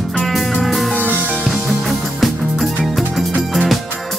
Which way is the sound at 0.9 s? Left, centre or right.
Right.